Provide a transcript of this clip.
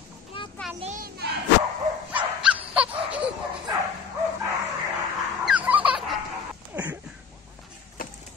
L'altalena.